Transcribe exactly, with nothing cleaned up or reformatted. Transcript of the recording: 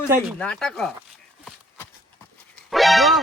નાટક.